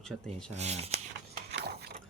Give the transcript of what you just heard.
Buddhatejā.